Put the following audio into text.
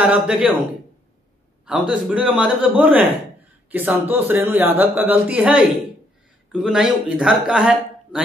आप देखे होंगे। हम तो इस वीडियो के माध्यम से बोल रहे हैं कि संतोष रेणु यादव का गलती है ही, क्योंकि नहीं इधर का है, ना।